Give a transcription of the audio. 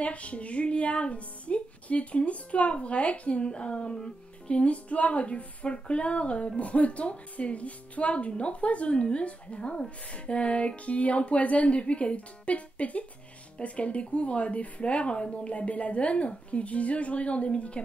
Chez Julliard ici, qui est une histoire vraie, qui est une histoire du folklore breton. C'est l'histoire d'une empoisonneuse, voilà, qui empoisonne depuis qu'elle est toute petite petite, parce qu'elle découvre des fleurs, dont de la belladone, qui est utilisée aujourd'hui dans des médicaments.